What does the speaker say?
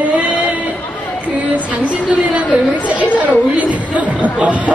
그 장신돌이라는 별명이 제일 잘 어울리네요.